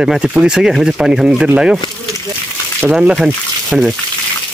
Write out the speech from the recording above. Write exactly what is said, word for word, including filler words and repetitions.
माथि पुगिसक्यो, हामी चाहिँ पानी खानुतिर लाग्यो। जानु ल, खाने खाने।